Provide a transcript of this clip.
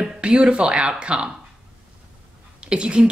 A beautiful outcome. If you can